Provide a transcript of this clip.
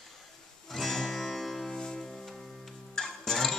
(no speech)